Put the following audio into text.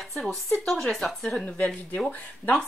Aussitôt que je vais sortir une nouvelle vidéo. Donc,